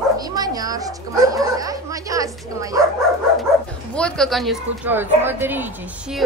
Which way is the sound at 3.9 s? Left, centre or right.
Centre.